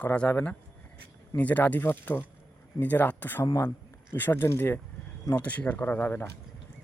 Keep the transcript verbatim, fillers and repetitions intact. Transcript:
করা যাবে না। নিজের আধিপত্য, নিজের আত্মসম্মান বিসর্জন দিয়ে নত স্বীকার করা যাবে না।